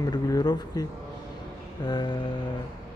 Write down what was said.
Регулировки.